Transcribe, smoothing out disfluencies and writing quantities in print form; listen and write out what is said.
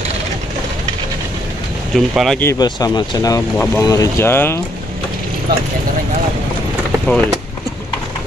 Jumpa lagi bersama channel Buah Bawang Rizal. Oh.